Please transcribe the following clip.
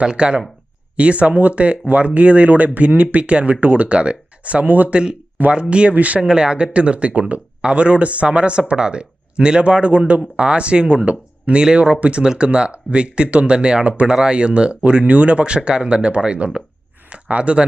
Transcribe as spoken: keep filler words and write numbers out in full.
തൽക്കാലം ഈ സമൂഹത്തെ വർഗീയതയിലൂടെ ഭിന്നിപ്പിക്കാൻ വിട്ടുകൊടുക്കാതെ, സമൂഹത്തിൽ വർഗീയ വിഷങ്ങളെ അകറ്റി നിർത്തിക്കൊണ്ട്, അവരോട് സമരസപ്പെടാതെ നിലപാട് കൊണ്ടും ആശയം കൊണ്ടും നിലയുറപ്പിച്ച് നിൽക്കുന്ന വ്യക്തിത്വം തന്നെയാണ് പിണറായി എന്ന് ഒരു ന്യൂനപക്ഷക്കാരൻ തന്നെ പറയുന്നുണ്ട്. അത് തന്നെ.